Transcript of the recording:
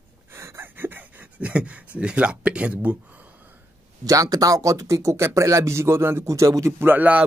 Si lapeknya tuh, Bu. Jangan ketawa kau tuh, ku keprek lah biji kau tuh, nanti kucabuti pula lah.